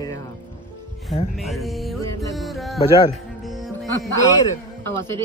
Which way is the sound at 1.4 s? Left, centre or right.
Centre.